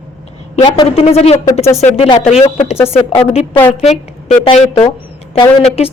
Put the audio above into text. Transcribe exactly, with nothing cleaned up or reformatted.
या पद्धतीने जर योगपट्टीचा शेप दिला तर योगपट्टीचा शेप अगदी परफेक्ट देता येतो. त्यामुळे नक्कीच.